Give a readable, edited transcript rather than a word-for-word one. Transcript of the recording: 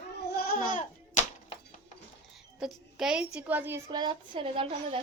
না। তো গাইস, চিকু আজকে স্কুলে যাচ্ছে, রেজাল্ট আমাদের।